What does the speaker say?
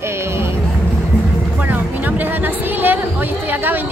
Bueno, mi nombre es Dana Ziegler, hoy estoy acá.